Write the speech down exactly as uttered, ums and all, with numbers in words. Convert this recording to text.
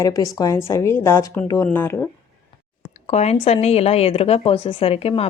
Rupees coins అవి దాచుకుంటూ ఉన్నారు. Coins అన్నీ ఇలా ఎదురుగా పోసేసరికి మా.